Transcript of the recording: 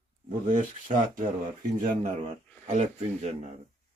Burada eski saatler var, fincanlar var. Halep fincanları.